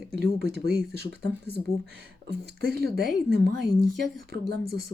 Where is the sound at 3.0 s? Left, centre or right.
Centre.